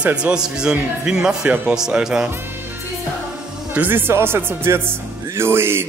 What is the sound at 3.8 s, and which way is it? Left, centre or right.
Speech, right.